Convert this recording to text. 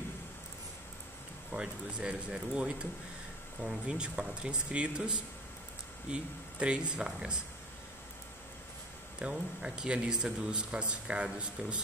Código 008, com 24 inscritos e 3 vagas. Então, aqui a lista dos classificados pelos